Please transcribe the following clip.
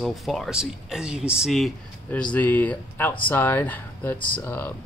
So far, so as you can see, there's the outside that's